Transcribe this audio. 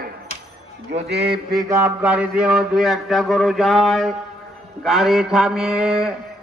যদি pick up গাড়ি দিয়েও দুই একটা গরু যায়, গাড়ি থামিয়ে।